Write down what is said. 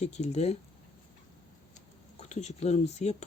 Şekilde kutucuklarımızı yapıp.